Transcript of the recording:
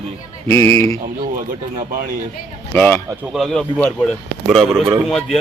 આમ જોવો, આ ગટરના પાણી. આ છોકરા કેવા બીમાર પડે. બરાબર બરાબર. વસ્તુમાં ધ્યાન.